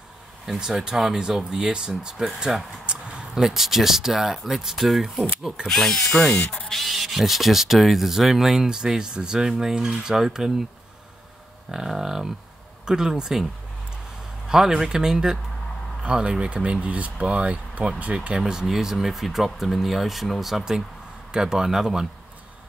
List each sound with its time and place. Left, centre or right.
0.5 s speech: centre
3.3 s speech: centre
5.7 s speech: centre
11.7 s speech: centre
14.5 s speech: centre
18.4 s speech: centre